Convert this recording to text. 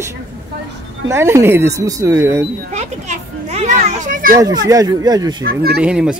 Nein, nein, das musst du. Fertig essen, ne? ያዡ ያዡ ያዡ። እሺ እንግዲህ ይሄን ይመስላል።